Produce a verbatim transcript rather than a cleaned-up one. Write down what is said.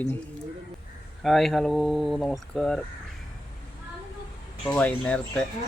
Hi, hello, നമസ്കാരം. ഇപ്പോൾ വൈകുന്നേരത്തെ.